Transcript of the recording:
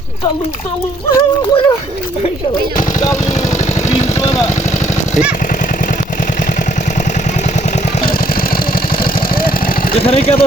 Kalu, kalu, kalu,